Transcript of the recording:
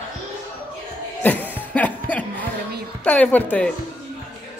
Madre mía. Dale fuerte.